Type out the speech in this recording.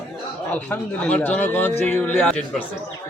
আমার আলহামদুলিল্লাহ। জনগণ যেগুলি 10%।